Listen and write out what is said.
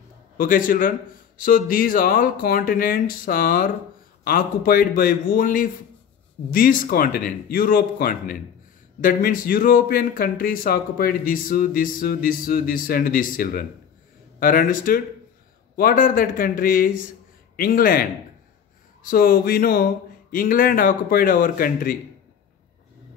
Okay, children. So these all continents are occupied by only this continent, Europe continent. That means European countries occupied this, this, this, this and this, children. Are understood? What are that countries? England. So we know England occupied our country.